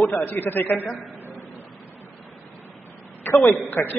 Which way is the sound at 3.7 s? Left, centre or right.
Left.